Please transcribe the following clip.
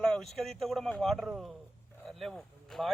ఉసుక తీస్తే కూడా మాకు వాటర్ లేవు.